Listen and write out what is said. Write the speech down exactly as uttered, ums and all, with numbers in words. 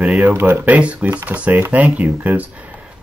Video, but basically it's to say thank you, because